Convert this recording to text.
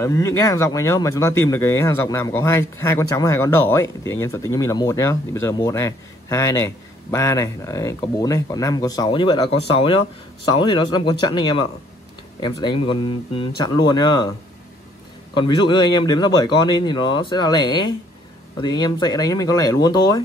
Những cái hàng dọc này nhá, mà chúng ta tìm được cái hàng dọc nào mà có hai con trắng và hai con đỏ ấy thì anh em sẽ tính cho mình là 1 nhá. Thì bây giờ 1 này, 2 này, 3 này, đấy, có 4 này, có 5, có 6, như vậy là có 6 nhá. 6 thì nó sẽ là một con chẵn anh em ạ. Em sẽ đánh một con chẵn luôn nhá. Còn ví dụ như anh em đếm ra 7 con đi thì nó sẽ là lẻ. Thì anh em sẽ đánh cho mình con lẻ luôn thôi.